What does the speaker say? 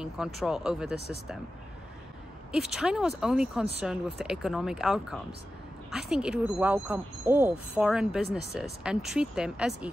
Control over the system. If China was only concerned with the economic outcomes, I think it would welcome all foreign businesses and treat them as equal.